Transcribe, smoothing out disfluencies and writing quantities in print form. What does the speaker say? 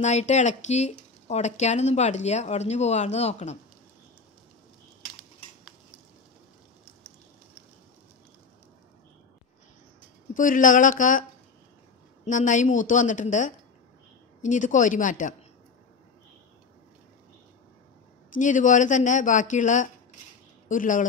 നന്നായിട്ട് ഇളക്കി ഉടയ്ക്കാനൊന്നും പാടില്ല, ഉടഞ്ഞു പോകാതെ നോക്കണം. ഇപ്പോൾ ഉരുളകളൊക്കെ നന്നായി മൂത്ത് വന്നിട്ടുണ്ട്. ഇനി ഇത് കോരി മാറ്റാം. ഇനി ഇതുപോലെ തന്നെ ബാക്കിയുള്ള ഉരുളകൾ.